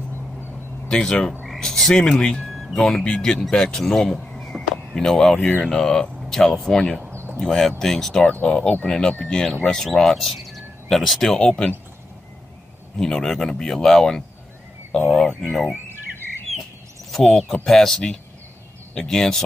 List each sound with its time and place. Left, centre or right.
0.8 s speech: centre
1.4 s frog: centre
2.4 s a sound: centre
2.8 s speech: centre
7.1 s a sound: right
7.3 s speech: centre
8.3 s speech: centre
12.9 s speech: centre
15.4 s speech: centre
17.1 s speech: centre